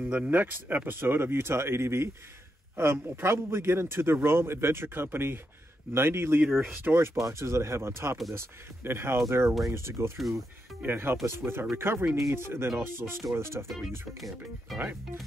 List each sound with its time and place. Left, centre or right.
0.0 s speech: centre
0.3 s a man's voice: right
6.4 s speech: centre
6.7 s a man's voice: right
13.7 s speech: centre